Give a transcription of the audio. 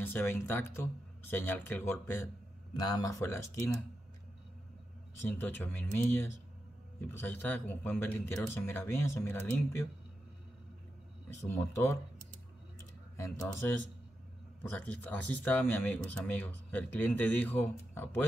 Se ve intacto, señal que el golpe nada más fue la esquina. 108,000 millas. Y pues ahí está, como pueden ver, el interior se mira bien, se mira limpio. Es su motor. Entonces, pues aquí así estaba mi amigo, mis amigos. El cliente dijo, apuesto.